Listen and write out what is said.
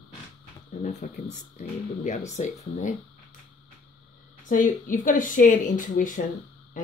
I don't know if I can, you wouldn't be able to see it from there. So you've got a shared intuition.